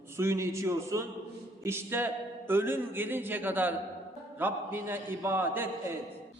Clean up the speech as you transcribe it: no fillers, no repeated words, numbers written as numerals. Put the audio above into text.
Suyunu içiyorsun. İşte ölüm gelinceye kadar Rabbine ibadet et.